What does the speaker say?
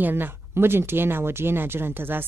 Nan mijinta yana waje yana jiranta za su.